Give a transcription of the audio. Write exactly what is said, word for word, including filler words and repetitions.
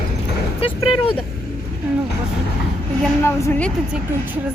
Це ж природа. Ну, боже. Я ненавиджу літо тільки через.